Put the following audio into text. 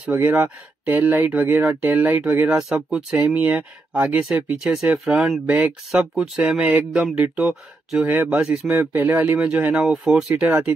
वगैरह, tail light वगैरह सब कुछ सेम ही है, आगे से पीछे से फ्रंट बैक सब कुछ सेम है, एकदम डिटो जो है। बस इसमें पहले वाली में जो है ना वो 4 सीटर आती।